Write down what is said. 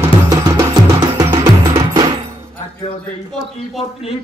ଦେଇ ପତି ପତ୍ନୀ।